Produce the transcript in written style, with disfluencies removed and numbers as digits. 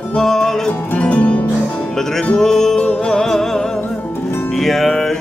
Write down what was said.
O alto Madragoa e em